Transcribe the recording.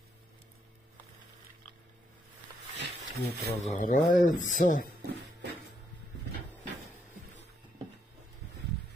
Вот разгорается.